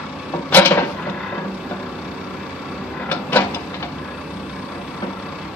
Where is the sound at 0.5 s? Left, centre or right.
Left.